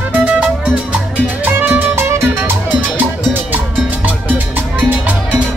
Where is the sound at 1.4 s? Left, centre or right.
Right.